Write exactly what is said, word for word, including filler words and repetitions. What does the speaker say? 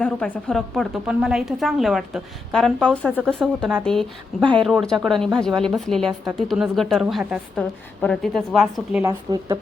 दहा रुपयाचा फरक पडतो, पण मला इथं चांगलं वाटतं. कारण पावसाचं कसं होतं ना, ते बाहेर रोडच्या कडेने भाजीवाले बसलेले असतात, तिथूनच गटर वाहत असतं, परत तिथंच वास सुटलेला असतो. एक तर.